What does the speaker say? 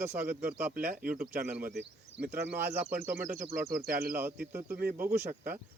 स्वागत करतो आपल्या यूट्यूब चॅनलमध्ये. मित्रांनो, आज आपण टोमॅटोच्या प्लॉटवरती आलेलो आहोत. तिथं तुम्ही बघू शकता.